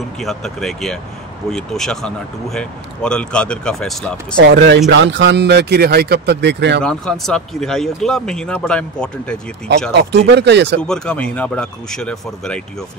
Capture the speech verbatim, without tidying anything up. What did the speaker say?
उनकी हद तक रह गया है, वो ये तोशा खाना टू है और अलकादिर का फैसला आपके साथ। और इमरान खान की रिहाई कब तक देख रहे हैं? इमरान खान साहब की रिहाई अगला महीना बड़ा इंपॉर्टेंट है जी, तीन चार अक्टूबर का। ये अक्टूबर का महीना बड़ा क्रूशियल है for variety of.